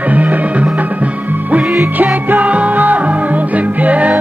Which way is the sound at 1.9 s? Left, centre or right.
Right.